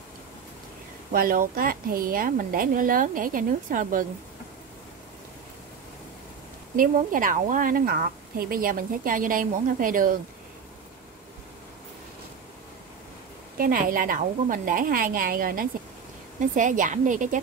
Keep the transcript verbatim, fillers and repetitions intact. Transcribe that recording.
Và luộc á, thì á, mình để lửa lớn để cho nước sôi bừng. Nếu muốn cho đậu á, nó ngọt thì bây giờ mình sẽ cho vô đây muỗng cà phê đường. Cái này là đậu của mình để hai ngày rồi, nó sẽ, nó sẽ giảm đi cái chất.